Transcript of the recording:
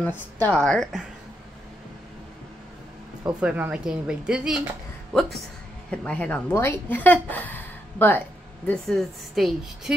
Gonna start. Hopefully I'm not making anybody dizzy. Whoops, hit my head on the light. But this is stage 2.